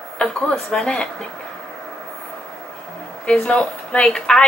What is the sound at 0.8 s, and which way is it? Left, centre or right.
Speech, centre.